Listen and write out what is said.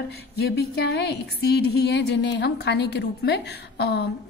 ये भी क्या है, एक सीड ही है जिन्हें हम खाने के रूप में।